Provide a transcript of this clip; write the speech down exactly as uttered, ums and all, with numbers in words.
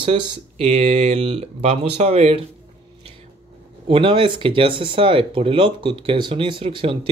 Entonces, el, vamos a ver, una vez que ya se sabe por el opcode que es una instrucción.